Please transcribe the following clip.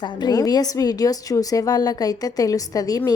Previous videos చూసే వాళ్ళకైతే తెలుస్తుంది.